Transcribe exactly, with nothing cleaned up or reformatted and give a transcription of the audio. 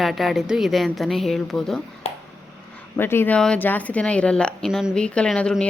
ಆಟ ಆಡಿದ್ದು ಇದೆ ಅಂತಲೇ ಹೇಳ್ಬೋದು. ಬಟ್ ಇದು ಜಾಸ್ತಿ ದಿನ ಇರಲ್ಲ, ಇನ್ನೊಂದು ವೀಕಲ್ಲಿ ಏನಾದರೂ ನೀರು.